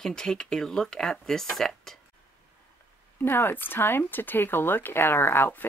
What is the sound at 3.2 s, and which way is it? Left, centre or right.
Speech, left.